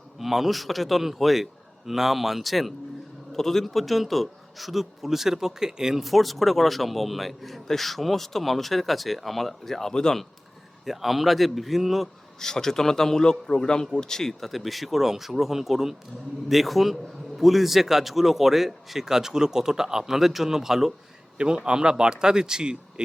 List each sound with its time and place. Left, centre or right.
0.2 s a man's voice: centre
6.0 s a man's voice: centre
9.9 s a man's voice: centre
10.8 s a man's voice: centre
12.4 s a man's voice: centre
21.3 s speech: right